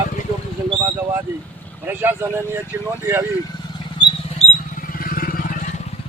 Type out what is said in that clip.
PWD संघ माझा वाद आहे. प्रशासनाने याची नोंद घ्यावी.